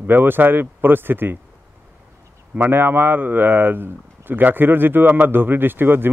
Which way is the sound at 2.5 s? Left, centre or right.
Right.